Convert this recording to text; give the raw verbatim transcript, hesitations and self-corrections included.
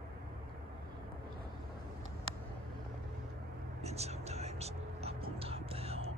And sometimes up on top the hill.